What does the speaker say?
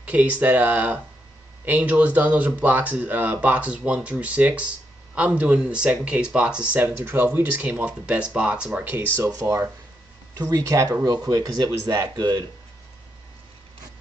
Case that Angel has done. Those are boxes 1 through 6. I'm doing the second case, boxes 7 through 12. We just came off the best box of our case so far. To recap it real quick, because it was that good.